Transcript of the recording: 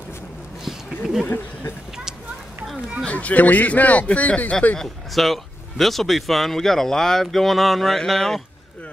Can we eat now? Feed these people. So this will be fun. We got a live going on right now.